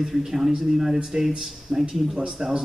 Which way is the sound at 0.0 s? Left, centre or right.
Centre.